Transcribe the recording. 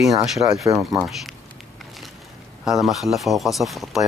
10/2012. هذا ما خلفه قصف الطيران.